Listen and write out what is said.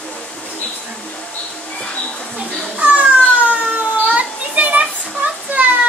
Oh, die zijn echt schattig.